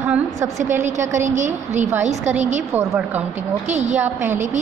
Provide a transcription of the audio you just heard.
हम सबसे पहले क्या करेंगे, रिवाइज करेंगे forward counting. Okay, ये आप पहले भी।